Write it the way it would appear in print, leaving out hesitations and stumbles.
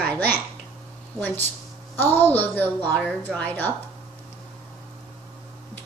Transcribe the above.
Land. Once all of the water dried up,